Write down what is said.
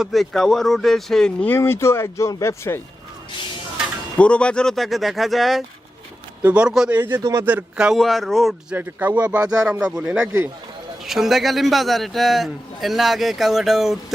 কাউয়া রোডে সে নিয়মিত একজন ব্যবসায়ী, বড় বাজারও তাকে দেখা যায়। তো বরকত, এই যে তোমাদের কাউয়া রোড, যেটা কাউয়া বাজার আমরা বলি নাকি, সন্ধ্যাকালীন বাজার এটা, এর না আগে কাউয়াটা উঠতো।